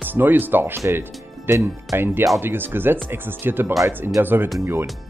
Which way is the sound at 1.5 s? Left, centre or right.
Right.